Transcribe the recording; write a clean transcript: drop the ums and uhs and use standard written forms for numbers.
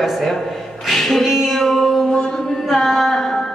했어요. 그리움은 나.